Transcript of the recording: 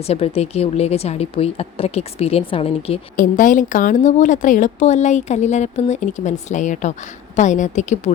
അരച്ചപ്പോഴത്തേക്ക് ഉള്ളിയൊക്കെ ചാടിപ്പോയി. അത്രയ്ക്ക് എക്സ്പീരിയൻസ് ആണ് എനിക്ക്. എന്തായാലും കാണുന്ന പോലെ അത്ര എളുപ്പമല്ല ഈ കല്ലിലരപ്പെന്ന് എനിക്ക് മനസ്സിലായി കേട്ടോ. അപ്പോൾ അതിനകത്തേക്ക്.